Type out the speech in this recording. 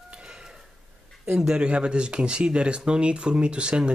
And there you have it. As you can see, there is no need for me to send